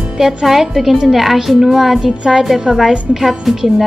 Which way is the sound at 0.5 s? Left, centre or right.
Centre.